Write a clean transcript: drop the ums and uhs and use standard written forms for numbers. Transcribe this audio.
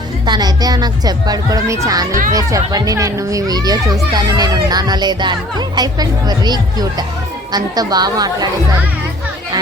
తనైతే నాకు చెప్పాడు కూడా, మీ ఛానల్ పేరు చెప్పండి, నేను మీ వీడియో చూస్తాను, నేను ఉన్నానో లేదా అంటే. I felt very cute అంత బాగా మాట్లాడేసరికి.